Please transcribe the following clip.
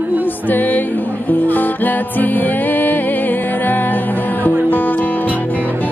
De la tierra.